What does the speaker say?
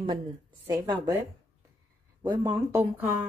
Mình sẽ vào bếp với món tôm kho.